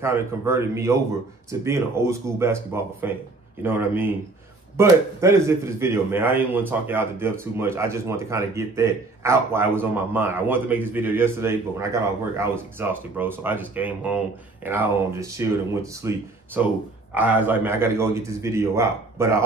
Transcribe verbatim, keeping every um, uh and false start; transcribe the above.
Kind of converted me over to being an old school basketball fan. You know what I mean? But that is it for this video, man. I didn't want to talk y'all to death too much. I just want to kind of get that out while it was on my mind. I wanted to make this video yesterday, but when I got off work, I was exhausted, bro. So I just came home and I um, just chilled and went to sleep. So I was like, man, I got to go and get this video out. But I